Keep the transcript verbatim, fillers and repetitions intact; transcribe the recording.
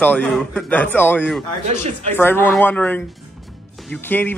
All you. That's all you. That shit's For everyone wondering, you can't even.